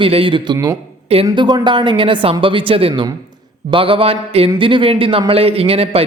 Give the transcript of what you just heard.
വിലയിരുത്തുന്നു. എന്തുകൊണ്ടാണ് ഇങ്ങനെ സംഭവിച്ചതെന്നും ഭഗവാൻ എന്തിനു വേണ്ടി നമ്മളെ ഇങ്ങനെ.